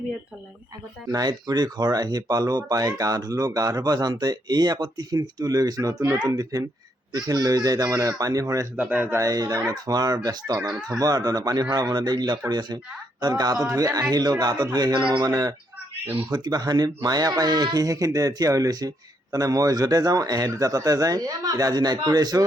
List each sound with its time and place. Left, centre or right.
1.1 s speech: right
8.7 s speech: centre
9.1 s a man's voice: right